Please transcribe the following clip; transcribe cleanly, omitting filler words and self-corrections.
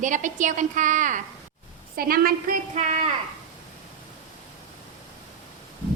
เดี๋ยวเราไปเจียวกันค่ะ ใส่น้ำมันพืชค่ะ